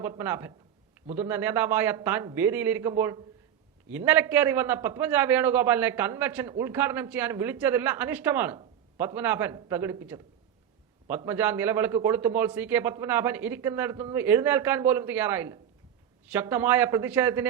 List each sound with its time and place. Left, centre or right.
0.0 s a man's voice: centre